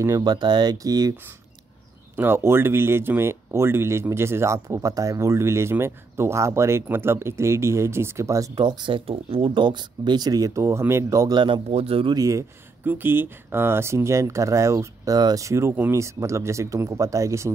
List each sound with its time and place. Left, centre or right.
0.2 s speech: right
2.1 s speech: right
8.5 s speech: right
11.3 s a man's voice: right
12.2 s speech: right
12.8 s speech: right
15.1 s speech: right
15.4 s speech: right